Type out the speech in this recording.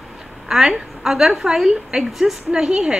And अगर file exist नहीं है।